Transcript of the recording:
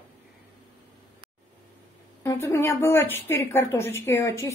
Вот у меня было 4 картошечки, я очистила.